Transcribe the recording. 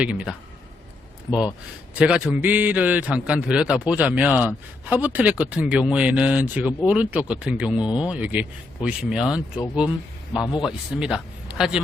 입니다. 뭐 제가 정비를 잠깐 들여다 보자면 하부트랙 같은 경우에는 지금 오른쪽 같은 경우 여기 보시면 조금 마모가 있습니다. 하지만